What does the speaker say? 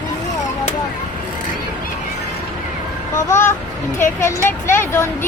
Dönüyor baba. Baba, tekerlekler döndü.